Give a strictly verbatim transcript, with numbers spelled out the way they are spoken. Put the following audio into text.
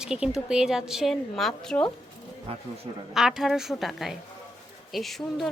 আজকে কিন্তু পেয়ে যাচ্ছেন মাত্র আঠারোশো টাকা। আঠারোশো টাকায় এই সুন্দর।